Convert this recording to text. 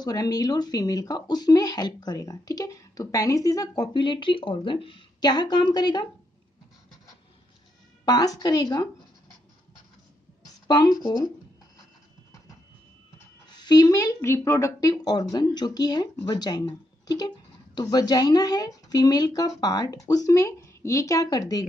हो रहा है मेल और फीमेल का, उसमें हेल्प करेगा, ठीक है। तो penis is a copulatory organ, क्या काम करेगा, पास करेगा स्पर्म को female reproductive organ जो कि है वजाइना, ठीक है। तो वजाइना है फीमेल का पार्ट, उसमें ये क्या कर देगा?